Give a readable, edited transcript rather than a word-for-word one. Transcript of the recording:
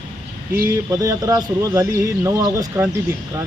ही पदयात्रा सुरू झाली ही 9 ऑगस्ट क्रांती दिन.